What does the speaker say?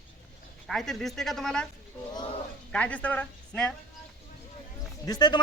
काहीतरी दिसते का तुम्हाला? काय दिसतं बरं स्नेहा? दिसतंय तुम्हाला?